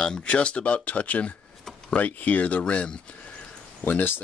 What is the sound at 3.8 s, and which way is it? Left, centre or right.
Speech, left.